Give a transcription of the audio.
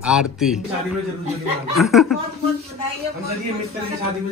आरती। शादी में जरूर जरूर आना। बहुत बहुत बधाई है। अंकल जी, मित्तल की शादी में।